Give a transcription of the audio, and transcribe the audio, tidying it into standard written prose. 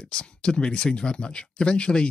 It didn't really seem to add much. Eventually,